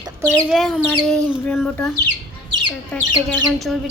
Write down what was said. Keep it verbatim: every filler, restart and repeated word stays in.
তারপরে যে আমার এই রেমবোটা, তার পেট থেকে এখন চর্বি।